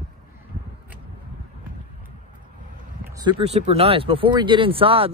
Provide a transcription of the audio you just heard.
Super, super nice. Before we get inside,